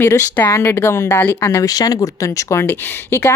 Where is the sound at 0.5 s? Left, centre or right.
Left.